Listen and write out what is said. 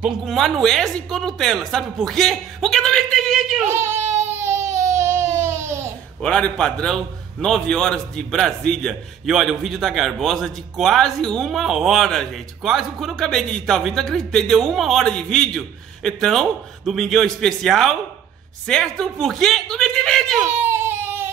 Pão com maionese e com Nutella. Sabe por quê? Porque domingo tem vídeo! Horário padrão, 9 horas de Brasília. E olha, um vídeo da Garbosa de quase uma hora, gente. Quase, quando eu acabei de editar o vídeo, não acreditei, deu uma hora de vídeo. Então, domingão especial, certo? Por quê? Domingo tem vídeo!